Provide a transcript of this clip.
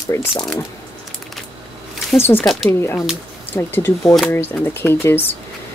Birdsong. This one's got pretty, like to do borders and the cages.